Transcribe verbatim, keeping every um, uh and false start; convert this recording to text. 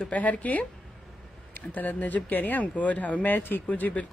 दोपहर के। तलत नजब कह रही हैं, गुड, मैं ठीक हूँ जी, बिल्कुल।